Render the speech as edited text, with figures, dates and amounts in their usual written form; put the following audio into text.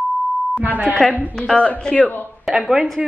My bad. It's okay. I look cute. I'm going to